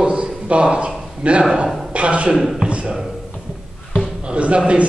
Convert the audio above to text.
But now, passionately so. There's nothing.